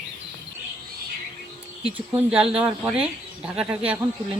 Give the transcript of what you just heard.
কিছুক্ষণ জাল দেওয়ার পরে ঢাকাটাকে এখন তুলে।